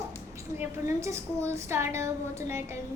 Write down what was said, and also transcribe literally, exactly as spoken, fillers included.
రేపటి నుంచి school start అవబోతున్నాయి. Time.